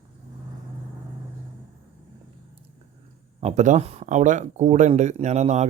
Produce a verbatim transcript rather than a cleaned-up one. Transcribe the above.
അപ്പോൾ ഇതാ അവിടെ കൂടെ ഉണ്ട്. ഞാൻ ആ.